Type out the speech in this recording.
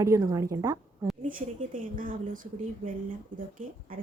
മടിയൊന്നും കാണിക്കണ്ട. ഇനി ചിരകിയ തേങ്ങ, അവലോസുപൊടി, വെല്ലം ഇതൊക്കെ.